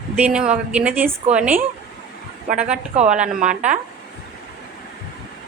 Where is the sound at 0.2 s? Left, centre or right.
Centre.